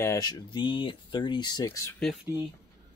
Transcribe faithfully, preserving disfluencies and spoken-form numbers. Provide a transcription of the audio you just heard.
V thirty-six fifty.